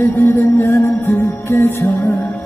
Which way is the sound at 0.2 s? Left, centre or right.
Left.